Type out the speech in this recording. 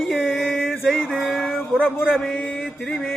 செய்து புறம்புறமே திரிவே.